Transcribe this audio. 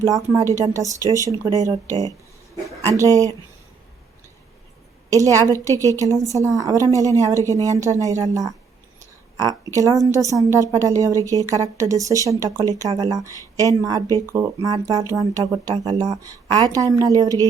Block ಮಾಡಿದಂಥ situation ಕೂಡ ಇರುತ್ತೆ. ಅಂದರೆ ಇಲ್ಲಿ ಆ ವ್ಯಕ್ತಿಗೆ ಕೆಲವೊಂದು ಸಲ ಅವರ ಮೇಲೇ ಅವರಿಗೆ ನಿಯಂತ್ರಣ ಇರಲ್ಲ. ಕೆಲವೊಂದು ಸಂದರ್ಭದಲ್ಲಿ ಅವರಿಗೆ ಕರೆಕ್ಟ್ ಡಿಸಿಷನ್ ತಗೊಳ್ಳಿಕ್ಕಾಗಲ್ಲ, ಏನು ಮಾಡಬೇಕು ಮಾಡಬಾರ್ದು ಅಂತ ಗೊತ್ತಾಗಲ್ಲ. ಆ ಟೈಮ್ನಲ್ಲಿ ಅವರಿಗೆ.